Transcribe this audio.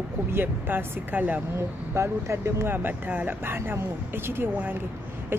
Balukubye paasikalamu, balutaddemu amataala. Baanamu ekiri ewange.